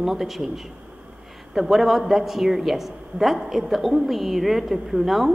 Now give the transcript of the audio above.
Not change. طب what about that here? Yes, that is the only relative pronoun.